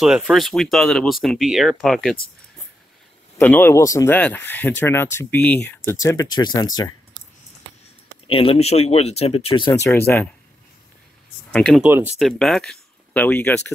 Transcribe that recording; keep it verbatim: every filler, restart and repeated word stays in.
So at first we thought that it was gonna be air pockets, but no, it wasn't that. It turned out to be the temperature sensor. And let me show you where the temperature sensor is at. I'm gonna go ahead and step back. That way you guys could.